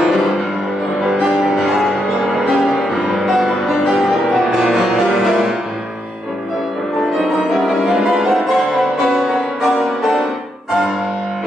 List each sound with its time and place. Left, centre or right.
1.8 s music: centre
7.2 s music: centre
9.1 s music: centre